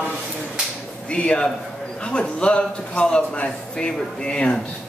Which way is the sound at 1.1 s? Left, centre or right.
Left.